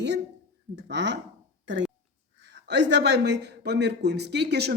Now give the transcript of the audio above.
2, 3. Ось давай ми поміркуємо, скільки ж у